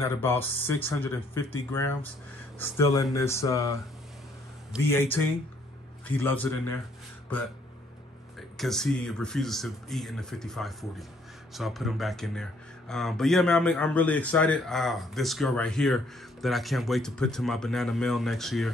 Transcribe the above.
At about 650 grams, still in this V18. He loves it in there, but because he refuses to eat in the 5540. So I put him back in there. But yeah, man, I'm really excited. This girl right here that I can't wait to put to my banana male next year.